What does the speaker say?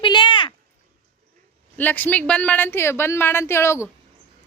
ಪಿಲ್ಯಾ, ಲಕ್ಷ್ಮಿಗೆ ಬಂದ್ ಮಾಡಂತ ಹೇಳೋಗು.